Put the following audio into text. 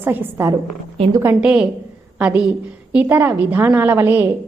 ప్రోత్సహిస్తారు. ఎందుకంటే అది ఇతర విధానాల వలె.